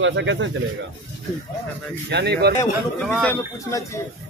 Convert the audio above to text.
ऐसा कैसे चलेगा? यानी उन लोग के विषय में पूछना चाहिए।